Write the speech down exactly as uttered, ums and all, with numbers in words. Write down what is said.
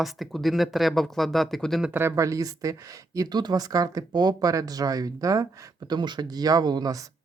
Куди не треба вкладати, куди не треба лізти. І тут вас карти попереджають, да? Тому що дьявол у нас.